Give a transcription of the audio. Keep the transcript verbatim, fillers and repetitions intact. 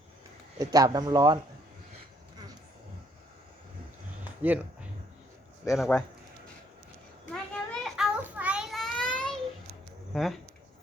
จะจับน้ำร้อน ยื่น เดินออกไป มันยังไม่เอาไฟเลย ฮะ